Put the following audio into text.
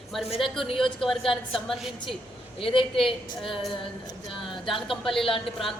మరి మెదక్ నియోజకవర్గానికి సంబంధించి ఏదైతే జానకంపల్లి లాంటి ప్రాంతం.